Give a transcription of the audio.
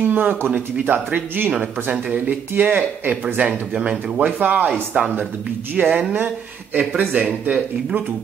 Connettività 3G, non è presente l'LTE, è presente ovviamente il Wi-Fi, standard BGN, è presente il Bluetooth.